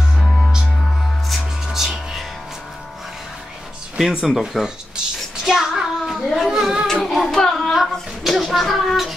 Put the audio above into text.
Vincent också. Ja.